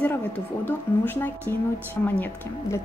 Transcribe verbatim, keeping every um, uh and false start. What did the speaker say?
В эту воду нужно кинуть монетки для